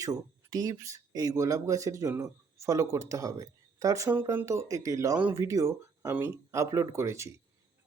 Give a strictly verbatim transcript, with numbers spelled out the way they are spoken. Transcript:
কিছু টিপস এই গোলাপ গাছের জন্য ফলো করতে হবে, তার সংক্রান্ত একটি লং ভিডিও আমি আপলোড করেছি।